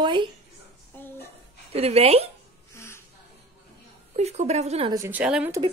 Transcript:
Oi. Tudo bem? Ui, ficou bravo do nada, gente. Ela é muito